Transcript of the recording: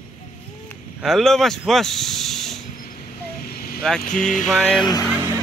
Halo Mas Bos. Lagi main.